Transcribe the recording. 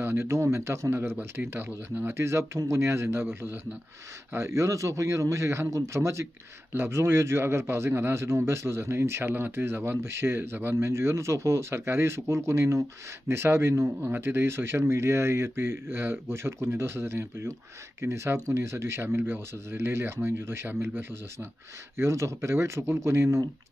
یعنی دونگ مِنتخ کُن اگر بلتِنگ تنگس لو زیرس نہ، ن٘تی زب تھونگ کُن ینگ زندہ بیاس لو زیرس نہ۔ یونو ژوخپو ن٘ی رِنموشے گہن کُن فروما چِک لبزونگ یود جو، اگر پقزی ن٘دانگ سی دونگ بیاس لو زیرس نہ انشاءاللہ ن٘تی زبان پو شے زبان مین جو۔ یونو ژوخپو سرکاری سکول کُنِنگ نُو نصابِنگ نُو ن٘تی دئی سوشل میڈیا یودپی گوچھوت کُنی دو سہ زیرین یودپا جو کہ نصاب کُنِنگ سہ دیو شامل بیا رگوسید زیرے لیلی لیخمو اِن جو، دو شامل بیاس لو زیرس نہ۔ یونو ژوخپو پرائیویٹ سکول کُنِنگ نُو۔